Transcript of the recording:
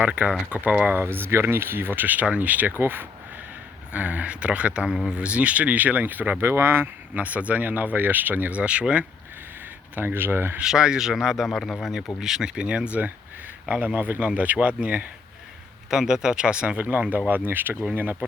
Parka kopała zbiorniki w oczyszczalni ścieków. Trochę tam zniszczyli zieleń, która była. Nasadzenia nowe jeszcze nie wzeszły. Także szajs, żenada, marnowanie publicznych pieniędzy, ale ma wyglądać ładnie. Tandeta czasem wygląda ładnie, szczególnie na początku.